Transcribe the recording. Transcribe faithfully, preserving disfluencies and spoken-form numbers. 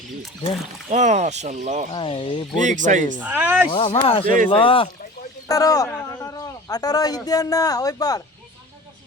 মাশাআল্লাহ, big size. মাশাআল্লাহ। আঠারো আঠারো ঈদের না ওই পার।